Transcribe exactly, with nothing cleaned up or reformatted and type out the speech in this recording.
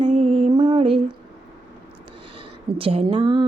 નહીં મળે. જના.